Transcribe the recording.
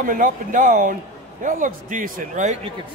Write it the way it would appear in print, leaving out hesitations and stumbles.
Coming up and down, that looks decent, right? You can